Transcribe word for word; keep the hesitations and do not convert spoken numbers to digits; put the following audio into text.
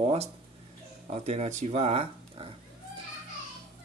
Alternativa A. Tá?